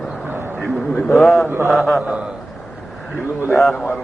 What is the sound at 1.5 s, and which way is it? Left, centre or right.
Speech, right.